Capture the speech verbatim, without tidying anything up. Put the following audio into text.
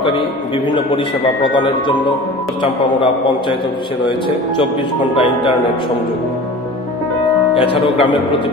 সরকারি বিভিন্ন পরিষেবা প্রদানের জন্য চাম্পামুড়া পঞ্চায়েত অফিসে রয়েছে চব্বিশ ঘন্টা ইন্টারনেট সংযোগ। এছাড়াও গ্রামের প্রতি।